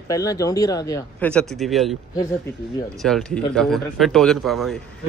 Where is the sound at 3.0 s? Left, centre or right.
Centre.